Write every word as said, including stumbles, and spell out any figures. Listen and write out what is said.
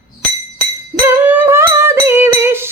బ్రహ్మాది.